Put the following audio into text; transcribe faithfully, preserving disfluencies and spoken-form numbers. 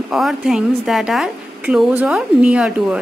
Or things that are close or near to us.